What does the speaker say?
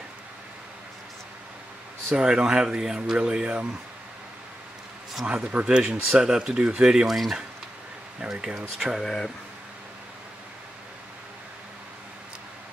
Sorry, I don't have the I don't have the provision set up to do videoing. There we go. Let's try that.